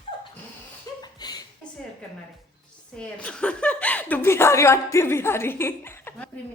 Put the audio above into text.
Share करणार आहे, share. तू बिहारी वाटते, बिहारी.